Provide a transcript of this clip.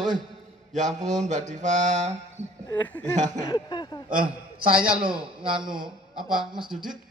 Ya ampun Mbak Diva. Ya. Saya loh nganu apa Mas Dudit.